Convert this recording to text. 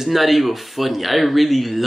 It's not even funny. I really